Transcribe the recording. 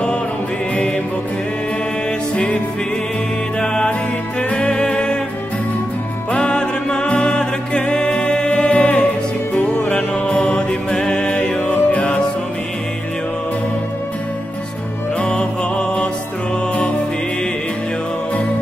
Un bimbo che si fida di te, padre e madre che si curano di me, io vi assomiglio, sono vostro figlio.